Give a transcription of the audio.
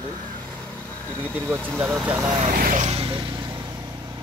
తిరిగి తిరిగి వచ్చిన తర్వాత చాలా వస్తుంది.